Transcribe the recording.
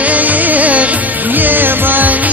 Je.